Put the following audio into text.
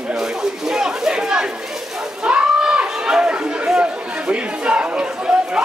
Guy.